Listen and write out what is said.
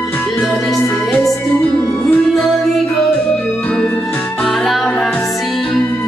Lo dices tú, lo digo yo, palabras sin.